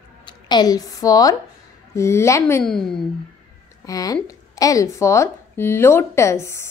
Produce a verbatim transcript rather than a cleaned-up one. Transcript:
L for lemon and L for lotus.